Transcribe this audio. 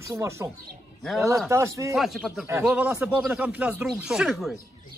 Shumë ma shumë. Edhe tashti. Fal që po të ndërprej. Po valla se babën e kam të lazdrum shumë. Shikuj.